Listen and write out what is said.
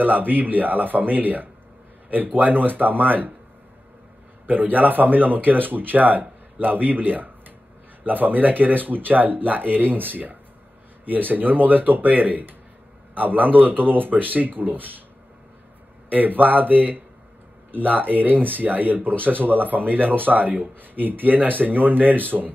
La Biblia a la familia, el cual no está mal. Pero ya la familia no quiere escuchar la Biblia. La familia quiere escuchar la herencia. Y el señor Modesto Pérez, hablando de todos los versículos, evade la herencia y el proceso de la familia Rosario y tiene al señor Nelson.